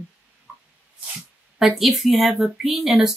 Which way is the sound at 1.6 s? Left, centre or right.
Centre.